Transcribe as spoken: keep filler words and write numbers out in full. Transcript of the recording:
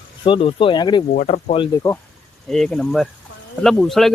સો દોસ્તો, અહીંયા આગળ વોટરફોલ દેખો, એક નંબર, મતલબ ઉછળે.